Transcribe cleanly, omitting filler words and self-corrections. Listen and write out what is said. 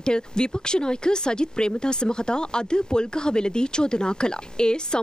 විපක්ෂ නායක සජිත් ප්‍රේමදාස මහතා අද පොල්ගහවෙලදී චෝදනා කළා. ඒ.